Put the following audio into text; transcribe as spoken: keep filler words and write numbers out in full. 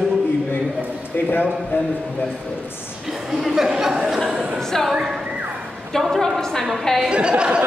Evening of takeout and Netflix. So, don't throw up this time, okay?